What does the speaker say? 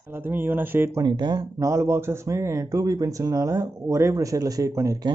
எல்லாத்தையுமே ஈவனாக ஷேட் பண்ணிட்டேன். 4 பாக்ஸஸ்மே 2B பென்சில்னால ஒரே ப்ரெஷரில் ஷேட் பண்ணியிருக்கேன்.